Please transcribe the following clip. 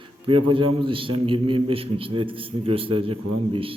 Bu yapacağımız işlem 20-25 gün içinde etkisini gösterecek olan bir işlem.